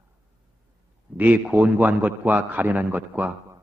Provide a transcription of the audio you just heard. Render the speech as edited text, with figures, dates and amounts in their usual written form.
네 곤고한 것과 가련한 것과.